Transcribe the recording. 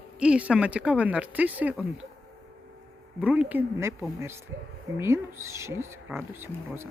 І саме цікаве, нарциси, он, бруньки не померзли. Мінус 6 градусів мороза.